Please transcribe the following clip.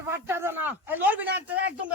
বাট্টা না। এই লড়বি না একদম।